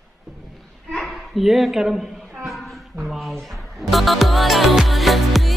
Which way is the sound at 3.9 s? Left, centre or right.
Centre.